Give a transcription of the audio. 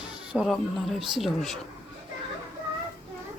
Sonra bunlar hepsi olacak.